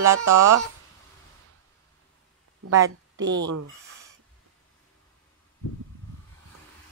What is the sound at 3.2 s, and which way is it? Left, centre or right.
Speech, right.